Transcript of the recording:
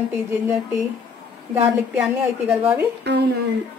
Tea, ginger tea, garlic tea అన్నీ అవుతాయి కదా బాబీ? అవునవును.